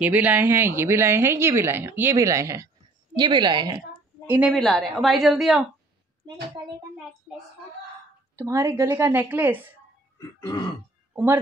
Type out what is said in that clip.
ये भी लाए हैं, ये भी लाए हैं, ये भी लाए हैं, ये भी लाए हैं, ये भी लाए हैं, इन्हें भी ला रहे हैं। भाई जल्दी आओ। मेरे गले का नेकलेस है। तुम्हारे गले का नेकलेस? उमर।